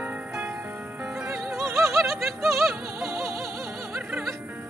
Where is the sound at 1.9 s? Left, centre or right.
Centre.